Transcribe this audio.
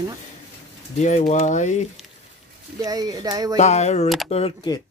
DIY DIY tire repair kit.